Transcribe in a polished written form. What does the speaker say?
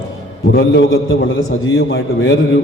പുറം ലോകത്ത് വളരെ സജീവമായിട്ട് വേറൊരു.